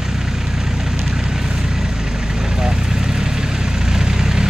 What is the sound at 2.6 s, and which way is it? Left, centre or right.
Vehicle, centre.